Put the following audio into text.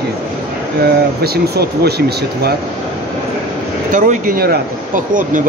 880 Ватт. Второй генератор походный.